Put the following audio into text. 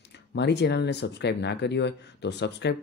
મારી ચેનલને સબસ્ક્રાઈબ ના કરી હોય તો સબસ્ક્રાઈબ.